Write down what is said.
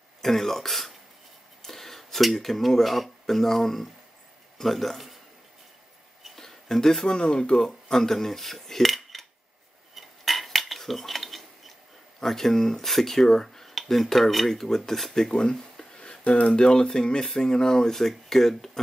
And it locks. So you can move it up and down like that. And this one will go underneath here. So I can secure the entire rig with this big one. The only thing missing now is a good